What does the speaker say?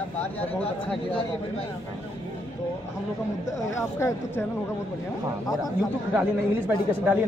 बहुत अच्छा किया। तो हम लोग का मुद्दा, आपका तो चैनल होगा बहुत बढ़िया। हाँ, मेरा यूट्यूब डालिए ना, English by DK डालिए।